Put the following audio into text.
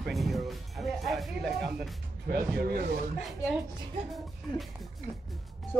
20-year-old. I feel like I'm the 12-year-old. Yeah. So.